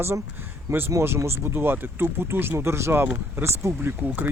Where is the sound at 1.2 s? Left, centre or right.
Right.